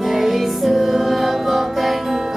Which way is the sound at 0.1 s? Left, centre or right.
Centre.